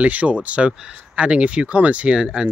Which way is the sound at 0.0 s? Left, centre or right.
Right.